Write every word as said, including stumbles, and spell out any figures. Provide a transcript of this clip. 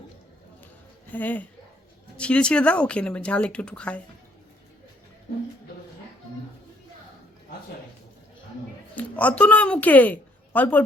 হ্যাঁ, ছিঁড়ে ছিঁড়ে দাও, ও খেয়ে নেবে, ঝাল একটু একটু খায়। অত নয় মুখে, অল্প।